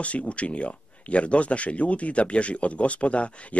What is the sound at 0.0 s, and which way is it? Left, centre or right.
A man's voice, left.